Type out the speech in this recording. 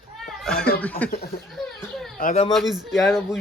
Adama biz yani bu.